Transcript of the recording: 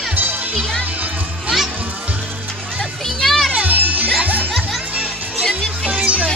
What? The piñata!